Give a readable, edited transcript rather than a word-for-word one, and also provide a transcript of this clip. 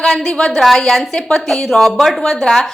गांधी वद्रा यांचे पती रॉबर्ट वद्रा.